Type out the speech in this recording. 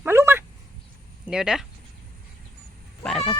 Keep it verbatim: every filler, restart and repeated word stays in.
มาลูกมา เดี๋ยวเด้อ ไปแล้ว